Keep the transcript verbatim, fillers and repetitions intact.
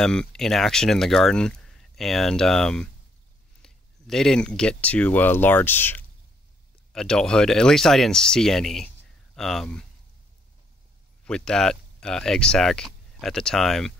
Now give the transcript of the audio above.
Them in action in the garden, and um, they didn't get to a large adulthood. At least I didn't see any um, with that uh, egg sac at the time.